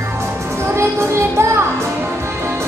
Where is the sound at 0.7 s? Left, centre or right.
Right.